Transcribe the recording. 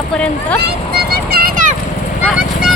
पर्यंत.